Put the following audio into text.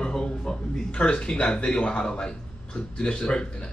Whole fucking beat. Curtis King got a video on how to like do that shit.